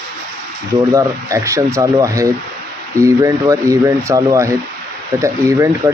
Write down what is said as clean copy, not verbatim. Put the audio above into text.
जोरदार ॲक्शन चालू आहेत, इव्हेंटवर इव्हेंट चालू आहेत. तर त्या इव्हेंटकडे.